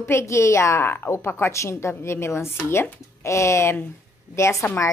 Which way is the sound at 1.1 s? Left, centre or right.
Left.